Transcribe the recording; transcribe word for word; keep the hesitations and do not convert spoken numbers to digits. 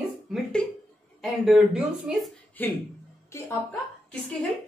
मिट्टी and dunes means हिल, कि आपका किसकी हिल?